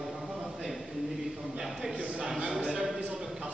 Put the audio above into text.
I'll have a think and maybe come back. Yeah, take your time. I will serve this other customer.